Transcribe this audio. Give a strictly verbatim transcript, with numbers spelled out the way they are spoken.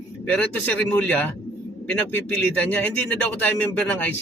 Pero ito si Remulla, pinagpipilitan niya, hindi na daw tayo member ng I C.